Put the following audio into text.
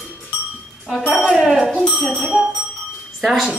A kakva je funkcija tega? Strašiti.